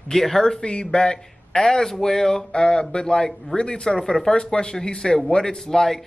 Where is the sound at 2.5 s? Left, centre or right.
Left.